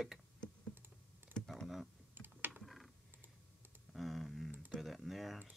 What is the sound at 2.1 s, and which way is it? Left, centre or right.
Typing, right.